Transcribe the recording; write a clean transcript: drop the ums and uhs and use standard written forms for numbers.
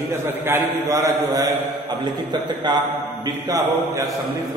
अधिकारी के द्वारा जो है अब लिखित तथ्य का बिरका हो या सम्मिलित।